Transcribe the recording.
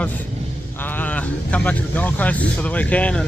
I've come back to the Gold Coast for the weekend and